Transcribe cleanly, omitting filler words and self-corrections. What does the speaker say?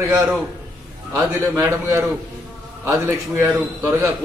గారు, మేడం గారు ఆదిలక్ష్మి గారు త్వరగా.